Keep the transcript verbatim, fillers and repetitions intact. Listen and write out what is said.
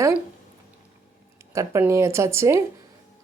Cut பண்ணி வச்சாச்சு.